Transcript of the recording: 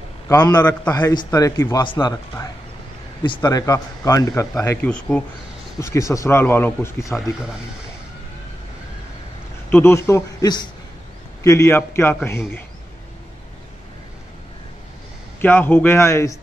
कामना रखता है, इस तरह की वासना रखता है, इस तरह का कांड करता है कि उसको उसके ससुराल वालों को उसकी शादी करानी पड़े। तो दोस्तों, इसके लिए आप क्या कहेंगे? क्या हो गया है इस